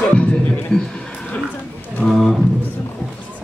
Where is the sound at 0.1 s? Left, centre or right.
Left.